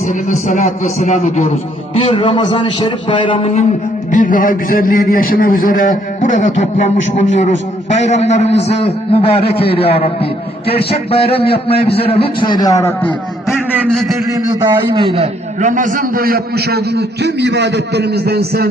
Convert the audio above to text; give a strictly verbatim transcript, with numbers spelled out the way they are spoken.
Selleme salat ve selam ediyoruz. Bir Ramazan-ı Şerif bayramının bir daha güzelliğini yaşamak üzere burada toplanmış bulunuyoruz. Bayramlarımızı mübarek eyle ya Rabbi. Gerçek bayram yapmayı bizlere lütfeyle ya Rabbi. Birliğimizi dirliğimizi daim eyle. Ramazan boyu yapmış olduğumuz tüm ibadetlerimizden sen